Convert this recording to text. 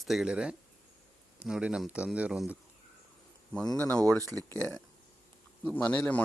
ಗೆಳೆಯರೆ, ನೋಡಿ, ನಮ್ಮ ತಂದೆಯವರು ಒಂದು ಮಂಗನ ಓಡಿಸ್ಲಿಕ್ಕೆ ಇದು ಮನೇಲೇ.